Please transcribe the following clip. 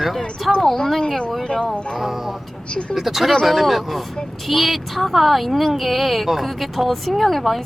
네, 차가 없는 게 오히려 더 나은 것 같아요. 일단 차가 그리고 많으면 뒤에 차가 있는 게 그게 더 신경을 많이.